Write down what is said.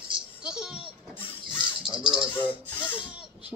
I'll be right back.